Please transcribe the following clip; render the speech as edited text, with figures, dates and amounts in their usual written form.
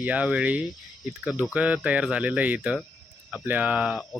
यावेळी इतकं धुकं तयार झालेलं आहे इथं आपल्या.